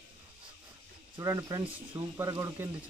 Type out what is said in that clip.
చూడండి ఫ్రెండ్స్, సూపర్గా ఉడికింది.